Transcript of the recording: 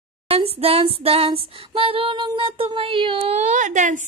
Dance, dance, dance. Marunong na tumayo. Dance.